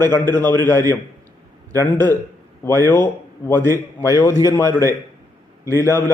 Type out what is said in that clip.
കണ്ടിരുന്ന ഒരു കാര്യം, രണ്ട് വയോധികന്മാരുടെ ലീലാവിലാസ.